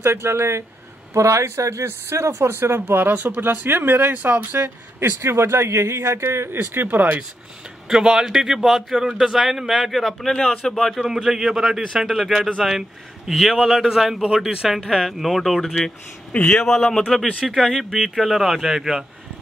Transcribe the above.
चले प्राइस है जी सिर्फ और सिर्फ 1200 प्लस। ये मेरे हिसाब से इसकी वजह यही है कि इसकी प्राइस, क्वालिटी की बात करूं, डिज़ाइन मैं अगर अपने लिहाज से बात करूं, मुझे ये बड़ा डिसेंट लगा डिज़ाइन, ये वाला डिज़ाइन बहुत डिसेंट है नो डाउटली। ये वाला मतलब इसी का ही बीच कलर आ जाएगा।